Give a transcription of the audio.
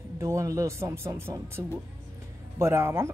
Doing a little something, something, something to it. But I'm